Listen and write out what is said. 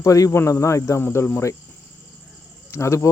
பதிவு பண்ணதுன்னா இதுதான் முதல் முறை. அது.